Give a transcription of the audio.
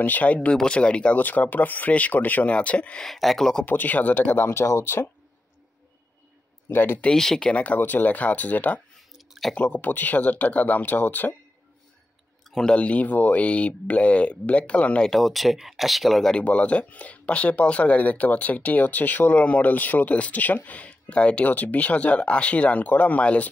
60, 2 বছর গাড়ি কাগজ করা, পুরো ফ্রেশ কন্ডিশনে আছে। 1,25,000 টাকা দাম চাওয়া হচ্ছে। গাড়ি 23-এ কেনা, কাগজে লেখা আছে যেটা। 1,25,000 টাকা দাম চাওয়া হচ্ছে। হোন্ডা লিভো, এই ব্ল্যাক কালার না, এটা হচ্ছে অ্যাশ কালার গাড়ি বলা যায়। পাশে পালসার গাড়ি দেখতে পাচ্ছি, একটি হচ্ছে 16 মডেল, 16তে স্টেশন। গাড়িটি হচ্ছে 20,080 রান করা, মাইলেজ।